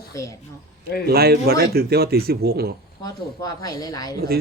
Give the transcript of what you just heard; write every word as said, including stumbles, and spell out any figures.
แปดเนาะ ไล่บ่ได้ถึงแต่ว่าที่สิบหกเนาะ ขอโทษขออภัยหลายๆ วันที่